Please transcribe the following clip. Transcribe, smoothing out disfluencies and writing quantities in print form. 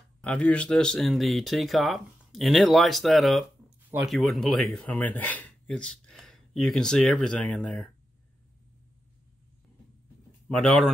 I've used this in the TCOP, and it lights that up like you wouldn't believe. I mean, you can see everything in there. My daughter and